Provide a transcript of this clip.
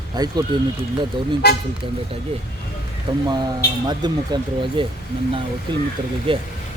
High court ಯೂನಿಟಿಂದ governing council candidate ಆಗಿ ತಮ್ಮ ಮಾಧ್ಯಮ ಮುಖಾಂತರವಾಗಿ ನನ್ನ ವಕೀಲ ಮಿತ್ರರಿಗೆ.